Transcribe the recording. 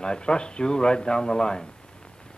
And I trust you right down the line.